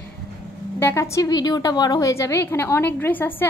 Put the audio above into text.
দেখাচ্ছি, ভিডিওটা বড় হয়ে যাবে। এখানে অনেক ড্রেস আছে।